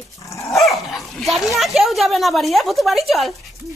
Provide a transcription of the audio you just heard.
যাবি না, কেউ যাবে না বাড়ি। এ ভুতু বাড়ি চল।